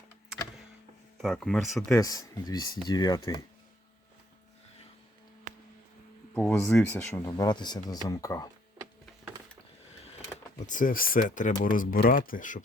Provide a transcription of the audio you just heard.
Так, Мерседес 209. Повозився, щоб добратися до замка. Оце все треба розбирати, щоб